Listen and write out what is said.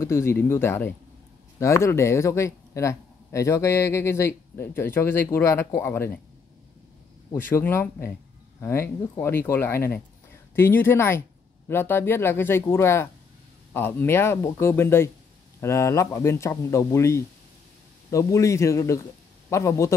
Cái từ gì để miêu tả đây. Đấy, tức là để cho cái đây này, để cho cái dây, để cho cái dây curoa nó cọ vào đây này. Ôi sướng lắm này. Đấy, cứ cọ đi cọ lại này này. Thì như thế này là ta biết là cái dây curoa ở mé bộ cơ bên đây là lắp ở bên trong đầu bu ly. Đầu bu ly thì được bắt vào motor.